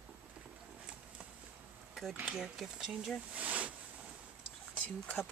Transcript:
Good Gear gift changer. 2 cup.